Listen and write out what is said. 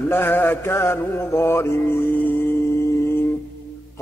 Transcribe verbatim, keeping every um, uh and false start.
أَهْلَهَا كَانُوا ظَالِمِينَ.